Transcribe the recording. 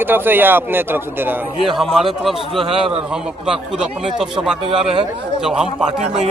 की तरफ से या अपने तरफ से दे रहे हैं? ये हमारे तरफ से जो है, हम अपना खुद अपने तरफ से बांटे जा रहे हैं। जब हम पार्टी में ही।